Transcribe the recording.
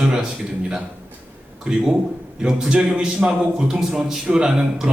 하시게 됩니다. 그리고 이런 부작용이 심하고 고통스러운 치료라는 그런